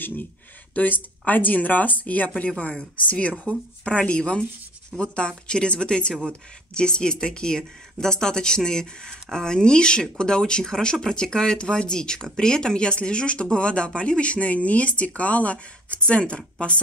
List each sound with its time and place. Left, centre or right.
0.0 s speech: left; by 16.8 s centre